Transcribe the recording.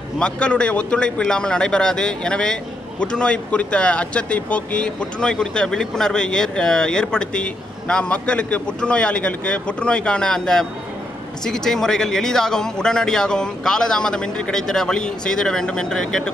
மக்களுடைய ஒத்துழைப்பு இல்லாமல் நடைபெறாது. எனவே புற்றுநோய் குறித்த அச்சத்தை போக்கி புற்றுநோய் குறித்த விழிப்புணர்வை ஏற்படுத்தி நாம் மக்களுக்கு, புற்றுநோயாளிகளுக்கு புற்றுநோய்க்கான அந்த சிகிச்சை முறைகள் எளிதாகவும் உடனடியாகவும் காலதாமதமின்றி கிடைத்திட வழி செய்திட வேண்டும் என்று கேட்டு.